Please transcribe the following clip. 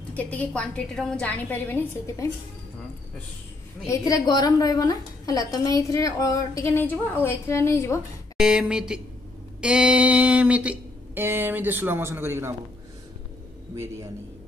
କେତିକି କ୍ୱାଣ୍ଟିଟିର ମୁଁ ଜାଣିପାରିବିନି, ସେଥିପାଇଁ। ଏଇଥିରେ ଗରମ ରହିବ ନା, ହେଲା, ତମେ ଏଇଥିରେ ଟିକେ ନେଇଯିବ ଆଉ ଏଇଥିରେ ନେଇଯିବ। ଏମିତି ଏମିତି ଏମିତି ସ୍ଲୋ ମୋସନ କରିକି ନବୁ ବିରିୟାନୀ।